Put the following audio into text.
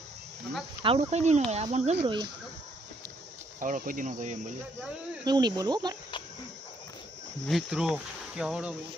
આવડું કઈ દી ન હોય, આ પણ ગભરો એ. આવડો કોઈ દી નો જોઈએ એમ બોલી. એવું નહીં બોલવું મારે. મિત્રો, કે આવડો.